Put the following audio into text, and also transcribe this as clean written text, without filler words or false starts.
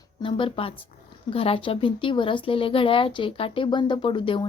Number 5, घराच्या भिंतीवर असलेले घड्याळाचे काटे बंद पडू देऊ.